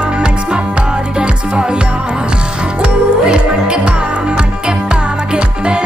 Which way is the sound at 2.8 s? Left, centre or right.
Right.